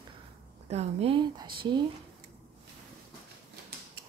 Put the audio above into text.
그 다음에 다시.